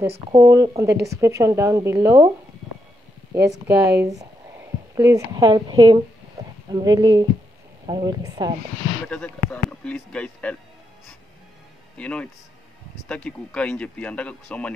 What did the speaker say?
The school on the description down below. Yes guys, please help him. I'm really sad. Nimeteseka sana. Please guys, help. You know, it's sitaki kukaa nje pia, nataka kusoma.